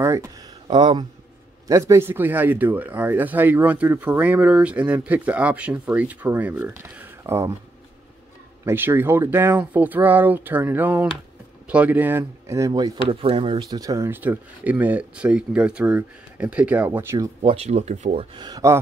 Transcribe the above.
All right, that's basically how you do it. All right, that's how you run through the parameters and then pick the option for each parameter. Make sure you hold it down, full throttle, turn it on, plug it in, and then wait for the parameters, the tones to emit so you can go through and pick out what you're looking for.